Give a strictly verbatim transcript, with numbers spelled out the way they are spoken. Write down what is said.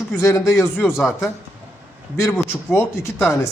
Üzerinde yazıyor zaten. bir buçuk volt iki tanesi.